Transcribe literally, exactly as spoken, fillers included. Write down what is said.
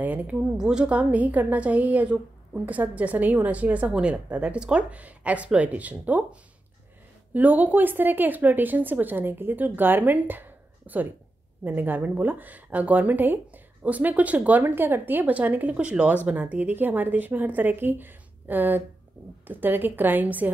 यानी कि उन वो जो काम नहीं करना चाहिए या जो उनके साथ जैसा नहीं होना चाहिए वैसा होने लगता है, that is called exploitation. तो लोगों को इस तरह के एक्सप्लॉयटेशन से बचाने के लिए तो गारमेंट, सॉरी मैंने गारमेंट बोला, गवर्नमेंट है, उसमें कुछ गवर्नमेंट क्या करती है, बचाने के लिए कुछ लॉज बनाती है। देखिए हमारे देश में हर तरह की तरह के क्राइम से।